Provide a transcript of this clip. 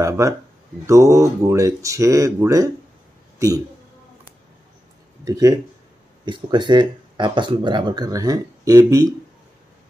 बराबर 2 गुणे 6 गुणे 3। देखिए इसको कैसे आपस में बराबर कर रहे हैं। AB।